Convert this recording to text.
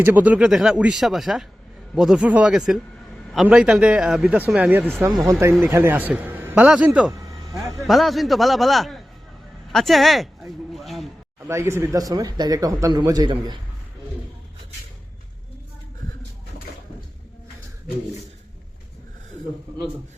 এই যে ভদ্রলোকরা দেখা উড়িষ্যা ভাষা, বদরপুর পাওয়া গেছিল। আমরাই তাহলে বৃদ্ধাশ্রমে আনিয়া দিছিলাম, এখন তাই এখানে আসেন। ভালো আছেন তো? ভালো আছেন তো? ভালা ভালা। আচ্ছা হ্যাঁ, আমরা আই গেছি বৃদ্ধাশ্রমে, ডাইরেক্ট এখন তার রুমে যাইলাম গিয়া।